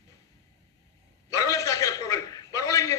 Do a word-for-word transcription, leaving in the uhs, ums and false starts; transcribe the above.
Baro lafta kala problème. Baro la.